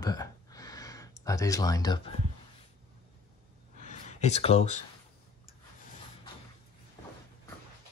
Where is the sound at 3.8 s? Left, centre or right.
Centre.